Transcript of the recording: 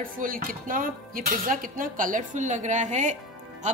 कितना ये पिज़्ज़ा कितना कलरफुल लग रहा है। अब।